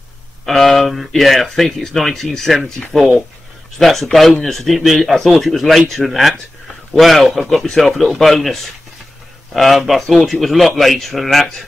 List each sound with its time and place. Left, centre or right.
0.5 s speech: centre